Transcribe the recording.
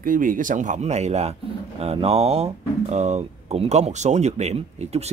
Vì cái sản phẩm này là nó cũng có một số nhược điểm thì chút.